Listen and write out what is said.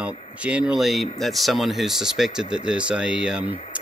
Generally, that's someone who's suspected that there's a